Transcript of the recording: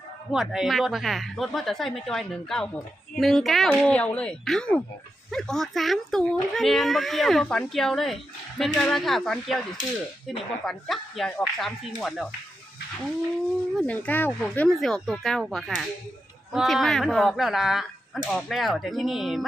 งวดไอ้ มัก รถ บ่ค่ะ รถมอเตอร์ไซค์แม่จอย 196 196 เกี่ยวเลย เอ้า มันออกสามตัว แม่นบ่เกี่ยว บ่ฝันเกี่ยวเลย แม่จอยว่าถ้าฝันเกี่ยวสิซื้อ ที่นี่บ่ฝันจักเที่ย ออกสามสี่งวดแล้ว โอ้ 196 หรือมันสิออกตัวเก่าบ่ค่ะ มันสิมา มันออกแล้วล่ะ มันออกแล้ว แต่ที่นี่